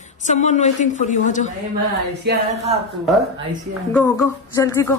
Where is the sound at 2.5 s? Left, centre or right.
Right.